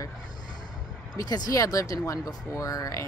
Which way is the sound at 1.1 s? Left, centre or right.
Left.